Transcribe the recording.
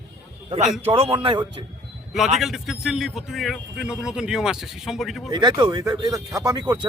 এটা চরম অন্যায় হচ্ছে। লজিক্যাল ডিসক্রিপশন নিয়ে প্রতিদিন প্রতিদিন নতুন নতুন নিয়ম আসছে, সে সম্পর্কে কিছু বলবেন? এটাই তো, এটা খ্যাপামি করছে।